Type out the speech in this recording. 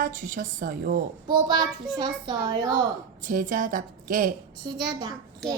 주셨어요. 뽑아주셨어요. 제자답게. 제자답게.